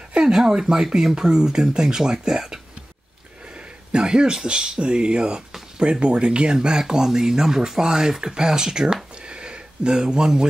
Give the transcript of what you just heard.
and how it might be improved and things like that. Now here's the breadboard again back on the number 5 capacitor, the one with